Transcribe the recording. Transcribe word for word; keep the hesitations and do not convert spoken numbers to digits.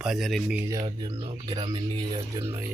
বাজারে নিয়ে যাওয়ার জন্য, গ্রামে নিয়ে যাওয়ার জন্য।